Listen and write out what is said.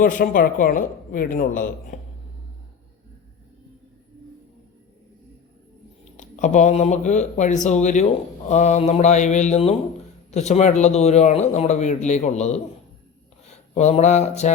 വർഷം പഴക്കമാണ് വീടിനുള്ളത്. അപ്പോൾ നമുക്ക് വഴി സൗകര്യവും നമ്മുടെ ഹൈവേയിൽ നിന്നും തുച്ഛമായിട്ടുള്ള ദൂരമാണ് നമ്മുടെ വീട്ടിലേക്കുള്ളത്. അപ്പോൾ നമ്മുടെ